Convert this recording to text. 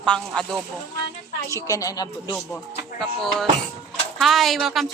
Pang adobo. Chicken and adobo. Tapos, hi! Welcome.